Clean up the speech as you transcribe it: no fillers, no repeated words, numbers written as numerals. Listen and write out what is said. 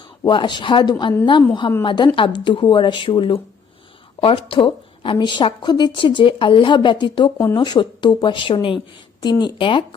ওয়া আশহাদু আন্না মুহাম্মাদান আবদুহু ওয়া রাসূলুহু। অর্থ, আমি সাক্ষ্য দিচ্ছি যে আল্লাহ ব্যতীত কোনো সত্য উপাস্য নেই, তিনি এক।